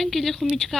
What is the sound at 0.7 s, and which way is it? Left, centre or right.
Speech, left.